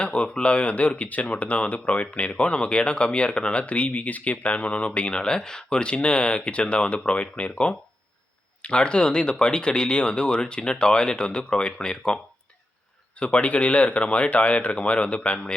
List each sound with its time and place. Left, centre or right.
0.0 s speech: left